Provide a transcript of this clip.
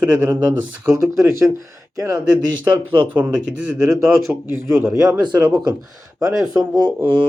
Sürelerinden de sıkıldıkları için genelde dijital platformdaki dizileri daha çok izliyorlar. Ya mesela bakın, ben en son bu